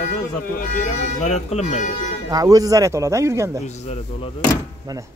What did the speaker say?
Zaryad qilinmaydi. Ha, o'zi zaryad oladi yurganda. O'zi zaryad oladi. Mana.